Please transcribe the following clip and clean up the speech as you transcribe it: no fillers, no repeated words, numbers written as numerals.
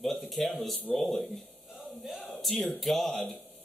But the camera's rolling. Oh no! Dear God!